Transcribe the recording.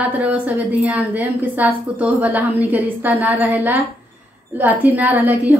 बात रहो सब ध्यान देम कि सास पुतोह वाला हमनी के रिश्ता ना रहेला, अथी ना रहेला कि।